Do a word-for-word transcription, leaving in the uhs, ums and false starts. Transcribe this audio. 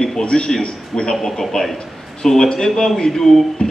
Positions we have occupied. So whatever we do.